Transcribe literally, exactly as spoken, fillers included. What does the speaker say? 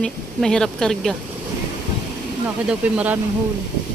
Mahirap karga. Naki daw po yung maraming huli.